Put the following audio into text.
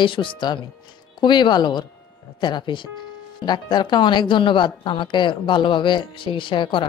সুস্থ আমি, খুবই ভালো ওর থেরাপি। ডাক্তারকে অনেক ধন্যবাদ আমাকে ভালোভাবে চিকিৎসা করার।